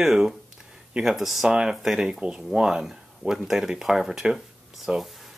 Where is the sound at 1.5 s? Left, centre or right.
Centre.